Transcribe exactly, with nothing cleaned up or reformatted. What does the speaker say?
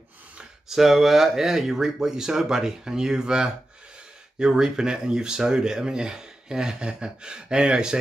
So, uh, yeah, you reap what you sow, buddy, and you've uh, you're reaping it and you've sowed it, haven't you? Yeah. Anyway, so.